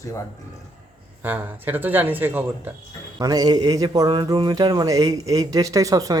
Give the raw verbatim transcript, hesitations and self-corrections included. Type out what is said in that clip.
এবার দিলে। হ্যাঁ, সেটা তো জানি সেই খবরটা। মানে এই এই যে পরনে দু মিটার, মানে এই এই ড্রেসটাই সবসময়।